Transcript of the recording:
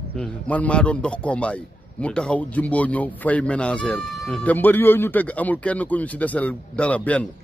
Man maa doon dox combat yi. Mu taxaw Jimbo ñëw fay ménagère bi. Te mbër yooyu ñu tëgg amul kenn ku ñu si desel dara benn.